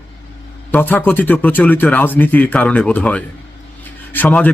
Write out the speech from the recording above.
তথাকথিত প্রচলিত রাজনীতির কারণে বোধহয় সমাজে।